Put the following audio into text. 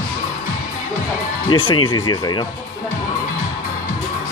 Jeszcze niżej zjeżdżaj, no.